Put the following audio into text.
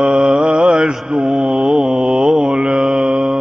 ܠܗ.